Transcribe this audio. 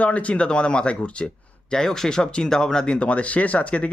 ধরনের চিন্তা তোমাদের মাথায় ঘুরছে। যাই হোক, সেসব চিন্তা ভাবনার দিন তোমাদের শেষ আজকে থেকে।